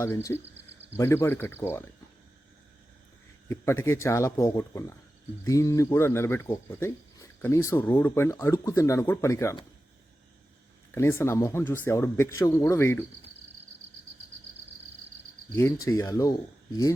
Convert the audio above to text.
సంపాదించి బండిబాడి కట్టుకోవాలి. ఇప్పటికే చాలా పోగొట్టుకున్నా, దీన్ని కూడా నిలబెట్టుకోకపోతే కనీసం రోడ్డు పైన అడుక్కు తినడానికి కూడా పనికిరాను. కనీసం నా మొహం చూస్తే ఎవడు భిక్షం కూడా వేయడు. ఏం చెయ్యాలో ఏం